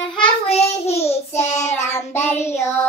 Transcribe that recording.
Halfway he said, I'm.